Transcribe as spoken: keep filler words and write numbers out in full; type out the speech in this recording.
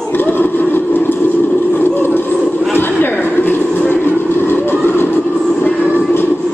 Under.